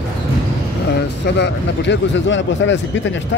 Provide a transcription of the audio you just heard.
Sada na početku sezone postavlja se pitanje šta